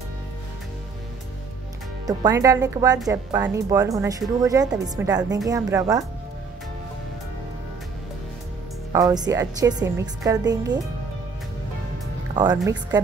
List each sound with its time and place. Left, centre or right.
2.0 s a woman's voice: centre
8.9 s a woman's voice: centre
12.4 s a woman's voice: centre